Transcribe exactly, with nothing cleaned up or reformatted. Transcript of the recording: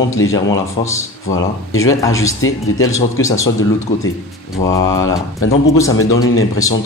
Légèrement la force, voilà. Et je vais ajuster de telle sorte que ça soit de l'autre côté. Voilà. Maintenant, pour que ça me donne une impression.